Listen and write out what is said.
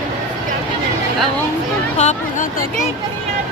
Ewan ko, hapon ata to.